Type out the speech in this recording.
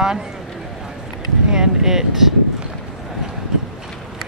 On, and it.